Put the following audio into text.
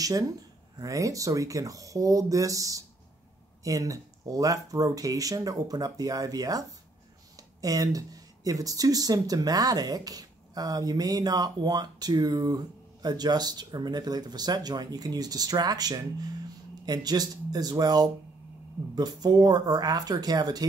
Right? So we can hold this in left rotation to open up the IVF. And if it's too symptomatic, you may not want to adjust or manipulate the facet joint. You can use distraction, and just as well before or after cavitation.